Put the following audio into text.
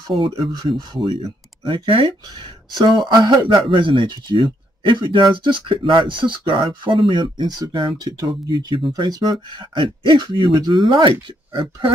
Fold everything for you. Okay, so I hope that resonated with you. If it does, just click like, subscribe, follow me on Instagram, TikTok, YouTube and Facebook. And if you would like a